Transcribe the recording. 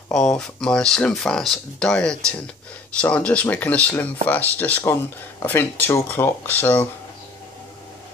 Of my Slimfast dieting. So I'm just making a slim fast, just gone I think 2 o'clock, so.